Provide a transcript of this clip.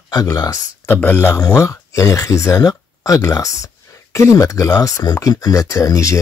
à glace. طبعا l'armoire يعني الخزانة à glace. كلمة glace ممكن أن تعني.